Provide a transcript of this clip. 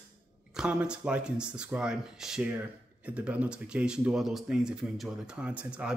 Comment, like, and subscribe, share, hit the bell notification, do all those things if you enjoy the content.